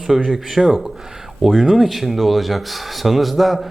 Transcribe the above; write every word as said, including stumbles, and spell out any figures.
Söyleyecek bir şey yok. Oyunun içinde olacaksanız da.